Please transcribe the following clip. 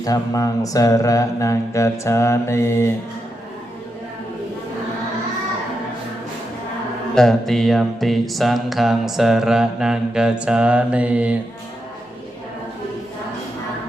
Dhammaṃ saraṇaṃ gacchāmi. Tatiyampi saṅghaṃ saraṇaṃ gacchāmi.